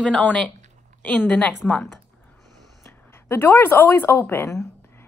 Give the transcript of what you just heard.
Even own it in the next month. The door is always open.